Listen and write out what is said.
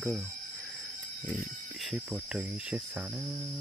Cơ sẽ bỏ trời sẽ xả nó.